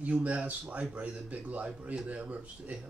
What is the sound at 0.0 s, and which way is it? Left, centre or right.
Speech, right.